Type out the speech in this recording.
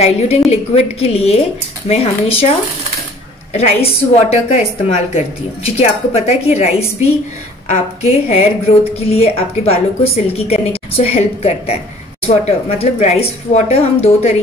Diluting liquid के लिए मैं हमेशा राइस वाटर का इस्तेमाल करती हूँ, क्योंकि आपको पता है कि राइस भी आपके हेयर ग्रोथ के लिए, आपके बालों को सिल्की करने के लिए हेल्प करता है। वाटर मतलब राइस वाटर हम दो तरीके।